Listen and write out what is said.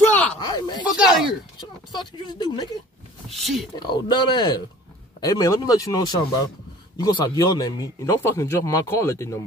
All right, man. Fuck out of here. What the fuck did you just do, nigga? Shit. Oh, dumb ass. Hey, man, let me let you know something, bro. You gonna stop yelling at me and don't fucking jump on my car like that no more.